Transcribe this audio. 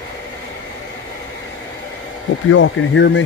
Hope you all can hear me.